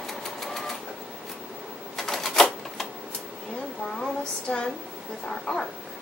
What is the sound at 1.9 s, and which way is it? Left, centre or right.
Typewriter, centre.